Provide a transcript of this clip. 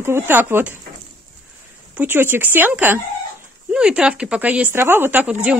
Вот так вот пучочек сенка. Ну и травки, пока есть трава, вот так вот, где у